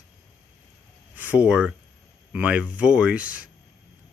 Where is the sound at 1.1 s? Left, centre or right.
Centre.